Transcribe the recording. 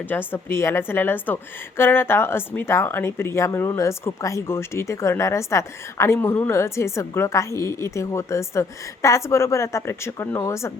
जास्त प्रियाला झालेला असतो, कारण आता अस्मिता आणि प्रिया मिळूनच खूप काही गोष्टी इथे करणार असतात आणि म्हणूनच हे सगळं काही इथे होत असतं. त्याचबरोबर आता प्रेक्षकांनो,